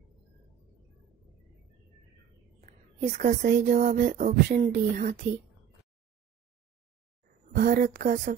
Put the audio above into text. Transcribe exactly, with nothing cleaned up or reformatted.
इसका सही जवाब है ऑप्शन डी हाथी। भारत का सब।